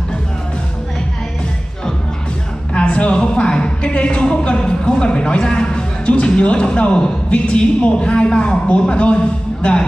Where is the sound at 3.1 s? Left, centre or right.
Left.